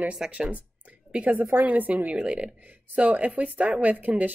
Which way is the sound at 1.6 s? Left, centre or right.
Right.